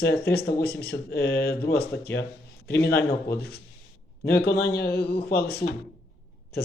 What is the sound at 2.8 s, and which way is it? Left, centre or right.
Speech, left.